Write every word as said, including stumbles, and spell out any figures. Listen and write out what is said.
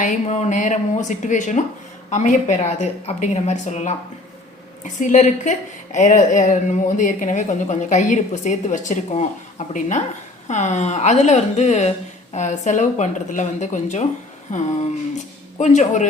டைமோ நேரமோ சுச்சுவேஷனோ அமையப்பெறாது அப்படிங்கிற மாதிரி சொல்லலாம். சிலருக்கு நம்ம வந்து ஏற்கனவே கொஞ்சம் கொஞ்சம் கையிருப்பு சேர்த்து வச்சுருக்கோம் அப்படின்னா அதில் வந்து செலவு பண்ணுறதுல வந்து கொஞ்சம் கொஞ்சம் ஒரு.